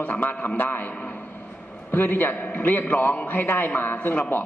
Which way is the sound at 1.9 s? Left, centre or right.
Left.